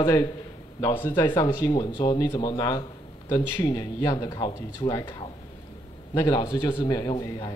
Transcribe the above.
在老师在上新闻说你怎么拿跟去年一样的考题出来考，那个老师就是没有用 AI。